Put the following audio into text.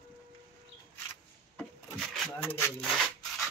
बाहर निकल।